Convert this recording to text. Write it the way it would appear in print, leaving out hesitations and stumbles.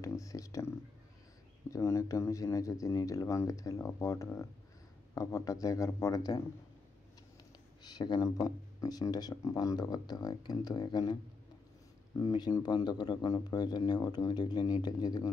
System. যেমন একটা মেশিনে যদি নিডল ভাঙে, তাহলে অপারেটরটা দেখার পরে সেখানে মেশিনটা বন্ধ করতে হয়, কিন্তু এখানে মেশিন বন্ধ করার কোনো প্রয়োজন নেই। অটোমেটিকলি নিডল যদি কোনো